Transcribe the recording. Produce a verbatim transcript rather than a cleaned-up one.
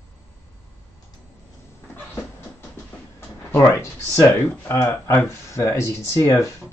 All right, so uh, I've, uh, as you can see, I've